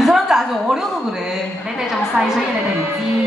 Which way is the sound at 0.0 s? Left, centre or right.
Centre.